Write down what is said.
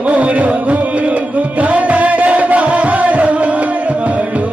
മുരുകും കദനഭാരം.